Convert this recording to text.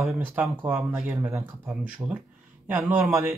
Kahvemiz tam kıvamına gelmeden kapanmış olur. Yani normali.